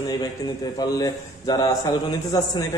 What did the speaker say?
এই বাইকটি নিতে পারলে যারা স্যালুটো নিতে চাচ্ছেন এটা।